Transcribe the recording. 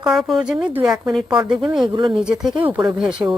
করার প্রয়োজন নেই, 2-1 মিনিট পর দেখবেন এগুলো নিজে থেকে উপরে ভেসে।